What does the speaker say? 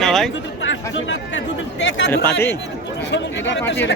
না ভাই, এটা পাটি।